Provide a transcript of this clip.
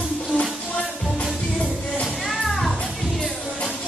Yeah, look at you.